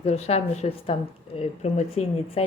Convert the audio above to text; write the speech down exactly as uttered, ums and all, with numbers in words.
Грошами щось там е, промоційні це.